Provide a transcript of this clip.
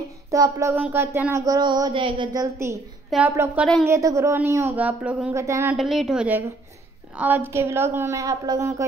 तो आप लोगों का चैनल ग्रो हो जाएगा जल्दी। फिर आप लोग करेंगे तो ग्रो नहीं होगा, आप लोगों का चैनल डिलीट हो जाएगा। आज के व्लॉग में मैं आप लोगों को।